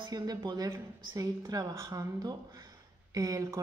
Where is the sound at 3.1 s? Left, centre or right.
Right.